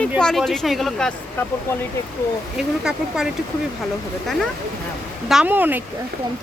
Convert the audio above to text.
Quality. এগুলো কাপড় quality একটু, এগুলো কাপড় কোয়ালিটি খুবই ভালো হবে, তাই না? দামও অনেক কম।